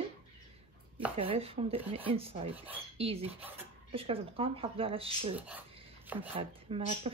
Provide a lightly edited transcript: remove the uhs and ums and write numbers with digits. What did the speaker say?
You can from the inside easy باش كتبقى محافظة على الشكل مقاد. اما هكا.